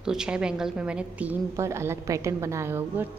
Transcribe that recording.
तो 6 बैंगल्स में मैंने 3 पर अलग पैटर्न बनाया हुआ।